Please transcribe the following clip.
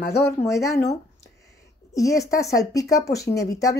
Amador Mohedano, y esta salpica pues inevitablemente.